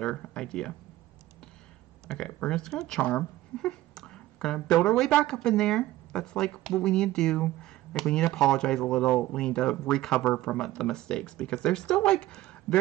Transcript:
Idea. Okay, we're just gonna charm. We're gonna build our way back up in there. That's like what we need to do. Like, we need to apologize a little. We need to recover from the mistakes because they're still like very